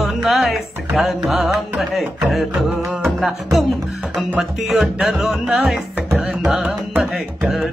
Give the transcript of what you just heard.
ना, इसका नाम है कोरोना। तुम मतियो डरो ना, इसका नाम है।